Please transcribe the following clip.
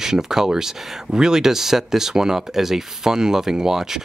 Of colors really does set this one up as a fun-loving watch.